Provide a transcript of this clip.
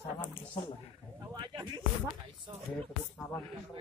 Salam kesel. Salam.